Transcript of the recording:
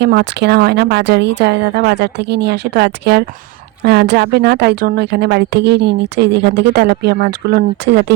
মাছ কেনা হয় না, বাজারেই যায় দাদা, বাজার থেকে নিয়ে আসে। তো আজকে আর যাবে না, তাই জন্য এখানে বাড়ি থেকেই নিয়ে নিচ্ছে। এই যে এখান থেকে তেলাপিয়া মাছগুলো নিচ্ছে, যাতে।